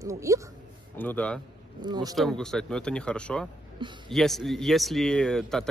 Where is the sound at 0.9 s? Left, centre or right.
Centre.